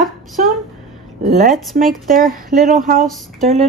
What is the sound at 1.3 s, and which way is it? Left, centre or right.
Speech, right.